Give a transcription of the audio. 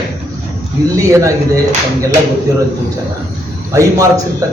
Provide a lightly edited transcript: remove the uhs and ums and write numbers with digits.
ಇಲ್ಲಿ ಏನಾಗಿದೆ, ನಮಗೆಲ್ಲ ಗೊತ್ತಿರೋಂಥ ವಿಚಾರ, ಹೈ ಮಾರ್ಕ್ಸ್ ಇರ್ತಕ್ಕಂಥ.